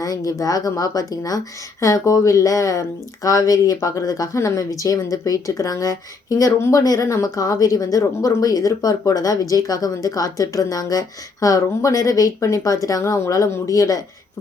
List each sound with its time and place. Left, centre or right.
0.0 s speech: left
4.4 s speech: left